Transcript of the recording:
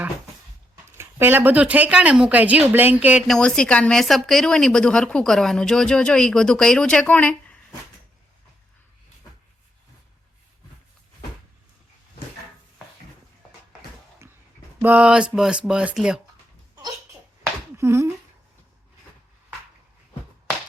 પેલા બધું ઠેકાણે મુકાય જીવ, બ્લેન્કેટ ને ઓસિકાન મેસઅપ કર્યું હોય ને એ બધું હરખું કરવાનું. જો જો જો, એ બધું કર્યું છે કોણે? બસ બસ બસ, લ્યો. હમ.